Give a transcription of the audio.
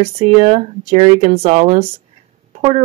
Garcia, Jerry Gonzalez, Puerto.